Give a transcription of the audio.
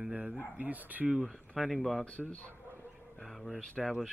And these two planting boxes were established.